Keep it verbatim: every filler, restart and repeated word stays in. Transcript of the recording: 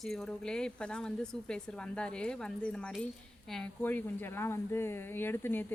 உறவுகளே, இப்போ தான் வந்து சூப்பர்வைசர் வந்தார். வந்து இந்த மாதிரி கோழி குஞ்செல்லாம் வந்து எடுத்து நேற்று.